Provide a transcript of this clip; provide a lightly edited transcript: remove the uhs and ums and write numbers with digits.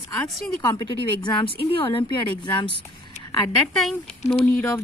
Asked in the competitive exams, in the Olympiad exams. At that time, no need of